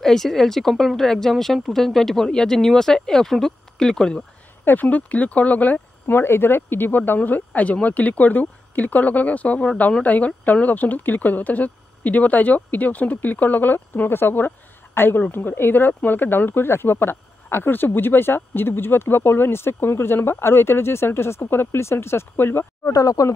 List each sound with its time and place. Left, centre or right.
0.0 s speech: centre
4.6 s speech: left
6.1 s speech: left